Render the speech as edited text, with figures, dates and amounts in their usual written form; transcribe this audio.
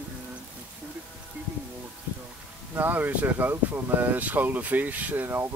Voeding wolf of zo. Nou, we zeggen ook van scholen vis en al.